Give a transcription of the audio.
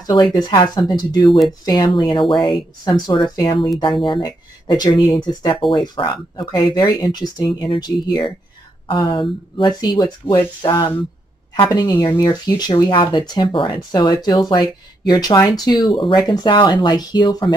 Feel like this has something to do with family in a way, some sort of family dynamic that you're needing to step away from. Okay, very interesting energy here. Let's see what's happening in your near future. We have the Temperance. So it feels like you're trying to reconcile and like heal from